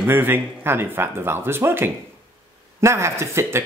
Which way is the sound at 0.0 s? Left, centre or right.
Right.